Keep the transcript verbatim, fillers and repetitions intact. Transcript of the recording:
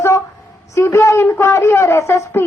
C B I inquiry और S S P.